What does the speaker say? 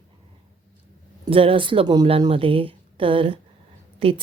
जर असलं बोंबलांमध्ये तर ते.